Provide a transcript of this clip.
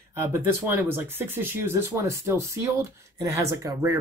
But this one, it was like 6 issues. This one is still sealed, and it has like a rare